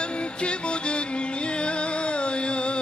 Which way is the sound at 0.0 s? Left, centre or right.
Left.